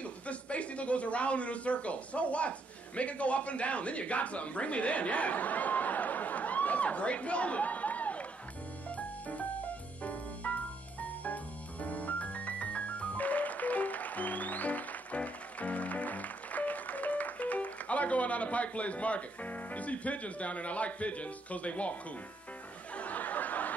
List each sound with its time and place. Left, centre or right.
0.0 s speech: left
11.8 s music: left
22.9 s a sound: left